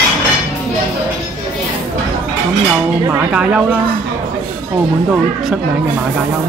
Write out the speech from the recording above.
咁有馬介休啦，澳門都好出名嘅馬介休。